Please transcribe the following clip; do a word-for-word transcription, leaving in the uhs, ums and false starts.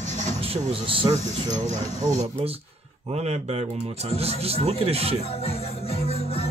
That shit was a circus, yo. Like, hold up, let's run that back one more time. Just, just look at this shit.